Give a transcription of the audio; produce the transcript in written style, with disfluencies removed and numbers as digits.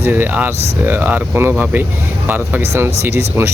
যে আর কোনোভাবেই ভারত পাকিস্তান সিরিজ অনুষ্ঠিত।